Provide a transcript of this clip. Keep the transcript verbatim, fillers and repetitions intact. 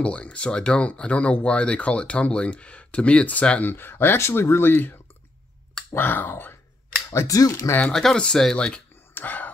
So I don't, I don't know why they call it tumbling. To me, it's satin. I actually really, wow. I do, man, I gotta say, like,